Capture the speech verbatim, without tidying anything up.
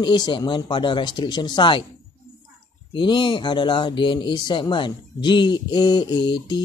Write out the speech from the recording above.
A segment pada restriction site. Ini adalah D N A segment G A A T.